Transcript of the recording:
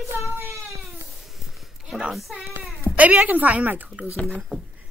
Hold on. Maybe I can find my totals in there.